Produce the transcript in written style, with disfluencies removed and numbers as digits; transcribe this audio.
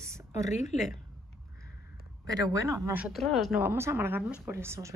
Es horrible. Pero bueno, nosotros no vamos a amargarnos por eso.